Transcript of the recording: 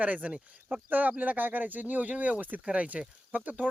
करायचं नाही. फक्त आपल्याला काय करायचं, नियोजन व्यवस्थित करायचं आहे फक्त थोडं.